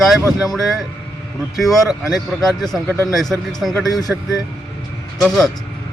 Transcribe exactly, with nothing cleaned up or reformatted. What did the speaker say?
गायब असल्यामुळे पृथ्वीवर अनेक प्रकारचे संकट, नैसर्गिक संकट येऊ शकते. तसंच.